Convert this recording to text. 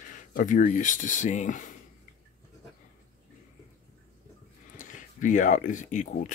of you're used to seeing. Vout is equal